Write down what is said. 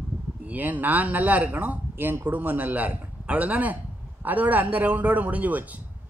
ஏன் நான் நல்லா இருக்கணும், என் குடும்பம் நல்லா இருக்கணும், அவ்வளோதானே. அதோட அந்த ரவுண்டோடு முடிஞ்சு போச்சு.